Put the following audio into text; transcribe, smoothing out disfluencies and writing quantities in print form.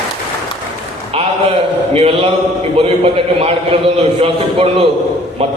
ಆದ್ರೆ ನೀವೆಲ್ಲರೂ ಈ ಬರುವ 28 ಮಾಡ್ತಿರೋದೊಂದು ವಿಶ್ವಾಸ ಇಟ್ಕೊಂಡು. ಮತ್ತೆ.